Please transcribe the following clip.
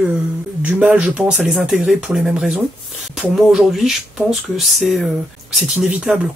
Du mal, je pense, à les intégrer pour les mêmes raisons. Pour moi, aujourd'hui, je pense que c'est inévitable.